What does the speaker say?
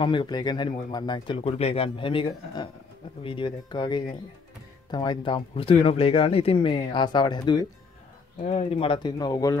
මම මේක ප්ලේ කරන්න හැටි, මොකද මම නම් එච්චර ලොකුට ප්ලේ කරන්න බැහැ මේක. වීඩියෝ දැක්කා වගේ තමයි ඉතින් තාම පුරුදු වෙනවා ප්ලේ කරන්න. ඉතින් මේ ආසාවට හැදුවේ. ඉතින් මටත් හිතුණා ඕගොල්ලෝ.